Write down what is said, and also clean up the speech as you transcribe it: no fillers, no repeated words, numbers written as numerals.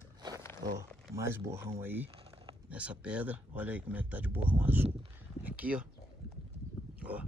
Ó, mais borrão aí nessa pedra. Olha aí como é que tá de borrão azul. Aqui, ó. Ó.